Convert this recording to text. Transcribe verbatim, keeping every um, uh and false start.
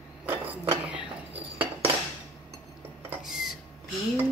Yeah. It's so beautiful.